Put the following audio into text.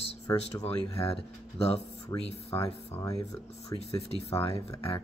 First of all, you had the Free 55, Free 55.